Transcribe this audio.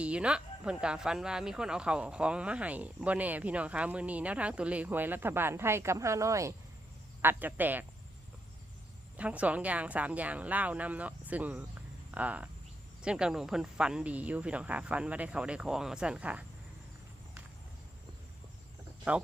อยู่เนาะเพิ่นก็ฝันว่ามีคนเอาเขาเอาของมาให้บ่แน่พี่น้องคะมื้อนี้แนวทางตัวเลขหวยรัฐบาลไทยกับฮานอย อาจจะแตก ทั้งสองอย่างสามอย่างเล่าวนำเนาะซึ่ง เส้นกลางหลงเพิ่นฝันดีอยู่พี่น้องค่ะฝันว่าได้เขาได้ของว่าซั่นค่ะ เอา